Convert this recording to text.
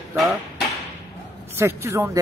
Da 8-10.